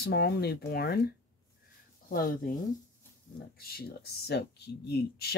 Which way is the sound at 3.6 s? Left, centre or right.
Left.